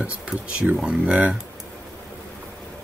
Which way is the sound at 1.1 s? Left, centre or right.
Right.